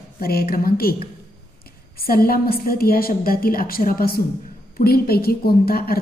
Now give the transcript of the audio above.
पर्याय क्रमांक 1. सल्लामसलत या शब्दातील अक्षरापासून पुढीलपैकी कोणता अर्थ?